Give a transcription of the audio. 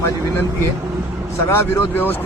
माझी विनंती आहे. सगळा विरोध व्यवस्थित.